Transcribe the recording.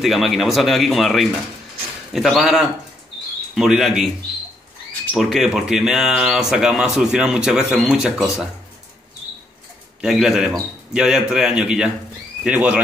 Máquina. Por eso la tengo aquí como la reina. Esta pájara morirá aquí. ¿Por qué? Porque me ha sacado, me ha solucionado muchas veces muchas cosas. Y aquí la tenemos. Lleva ya 3 años aquí ya. Tiene 4 años.